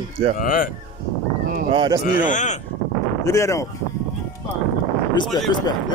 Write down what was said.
Yeah. All right. That's me now. You there now? Respect, respect.